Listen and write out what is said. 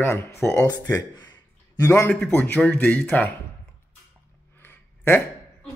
Ground for upstairs. You know how many people join you dey eat am? Eh?